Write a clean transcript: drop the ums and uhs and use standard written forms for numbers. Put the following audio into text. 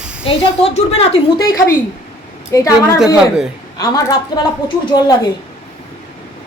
এই জল তোর জুটবে না, তুই মুতেই খাবি। এইটা আমার আর কে মুতে মেয়ের। খাবে? আমার রাত্রেবেলা প্রচুর জল লাগে।